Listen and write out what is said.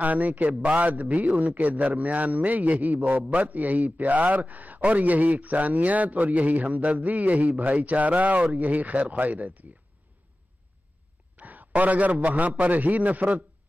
आने के बाद भी उनके दरमियान में यही मोहब्बत, यही प्यार और यही इकसानियत और यही हमदर्दी, यही भाईचारा और यही खैरख्वाही रहती है। और अगर वहां पर ही नफरत